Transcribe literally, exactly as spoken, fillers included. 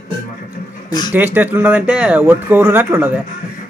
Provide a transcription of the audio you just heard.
ఈ టేస్ట్ ఎట్లున్నదంటే ఒట్టుకోరున్నట్లున్నది.